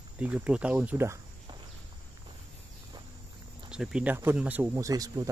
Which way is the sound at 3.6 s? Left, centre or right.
Centre.